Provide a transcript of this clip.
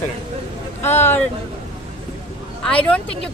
I don't think you.